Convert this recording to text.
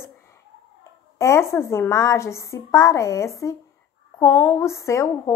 Essas imagens se parecem com o seu